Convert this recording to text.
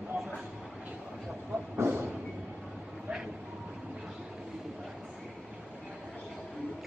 (no speech)